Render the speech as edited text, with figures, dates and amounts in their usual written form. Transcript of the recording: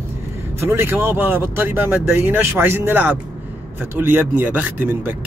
فنقول لك يا ماما بطلي بقى ما تضايقيناش وعايزين نلعب. فتقول لي يا ابني يا بخت من بكاك.